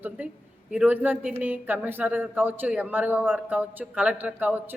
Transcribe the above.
ఈ రోజున దీన్ని కమిషనర్ కావచ్చు, ఎంఆర్ఓ వారు కావచ్చు, కలెక్టర్ కావచ్చు.